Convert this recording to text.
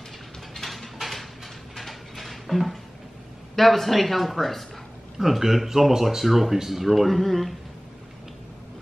That was Honeycomb Crisp. That's good. It's almost like cereal pieces, really. Mm-hmm.